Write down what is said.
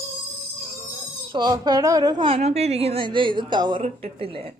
സോഫയുടെ ഓരോ സാധനമൊക്കെ ഇരിക്കുന്നത്. ഇത് കവർ ഇട്ടിട്ടില്ലേ.